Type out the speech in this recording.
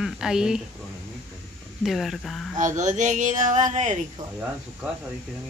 Ahí. De verdad. ¿A dónde han ido a barrer, hijo? Allá en su casa, dije que.